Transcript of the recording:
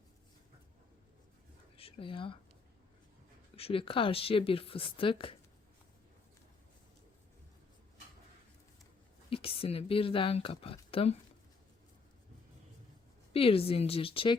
Şuraya karşıya bir fıstık. İkisini birden kapattım. Bir zincir çek.